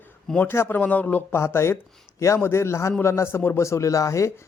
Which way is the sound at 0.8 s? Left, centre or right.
Left.